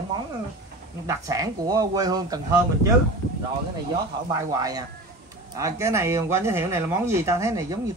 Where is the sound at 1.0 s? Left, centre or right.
Centre.